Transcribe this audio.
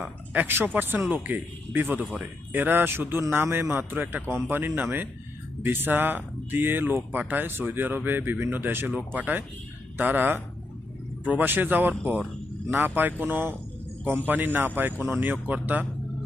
100% লোকে বিপদে পড়ে। এরা শুধু নামে মাত্র একটা কোম্পানির নামে ভিসা দিয়ে লোক পাঠায়, সৌদি আরবে বিভিন্ন দেশে লোক পাঠায়। তারা প্রবাসে যাওয়ার পর না পায় কোনো কোম্পানি, না পায় কোনো নিয়োগকর্তা।